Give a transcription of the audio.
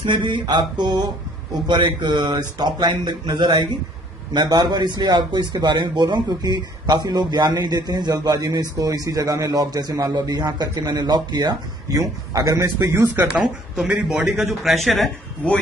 इसमें भी आपको ऊपर एक स्टॉप लाइन नजर आएगी। मैं बार बार इसलिए आपको इसके बारे में बोल रहा हूँ क्योंकि काफी लोग ध्यान नहीं देते हैं, जल्दबाजी में इसको इसी जगह में लॉक, जैसे मान लो अभी यहाँ करके मैंने लॉक किया यूं, अगर मैं इसको यूज करता हूं तो मेरी बॉडी का जो प्रेशर है वो।